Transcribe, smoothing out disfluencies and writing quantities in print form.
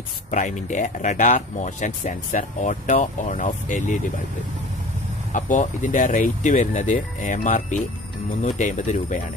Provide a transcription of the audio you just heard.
പ്രൈമിന്റെ radar motion sensor auto on off LED bulb. അപ്പോൾ ഇതിന്റെ റേറ്റ് വരുന്നത് MRP 350 രൂപയാണ്.